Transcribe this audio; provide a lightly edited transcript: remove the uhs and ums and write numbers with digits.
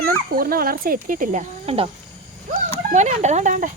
ഒന്നും പൂർണ്ണ വളർച്ച എത്തിയിട്ടില്ല. കണ്ടോ മോനെ, കണ്ടോ? കണ്ടോ കണ്ടോ.